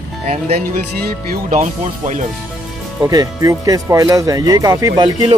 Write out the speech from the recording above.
And then you will see Puig downforce spoilers. Okay, Puig के spoilers हैं। ये काफ़ी बल्कि।